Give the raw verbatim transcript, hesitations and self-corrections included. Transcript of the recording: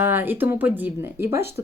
І тому подібне. І бачите,